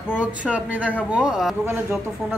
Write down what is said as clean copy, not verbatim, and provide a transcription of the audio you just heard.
তারপর হচ্ছে আপনি দেখাবো দোকানে যত ফোন।